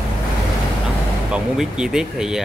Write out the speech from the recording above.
Đó. Còn muốn biết chi tiết thì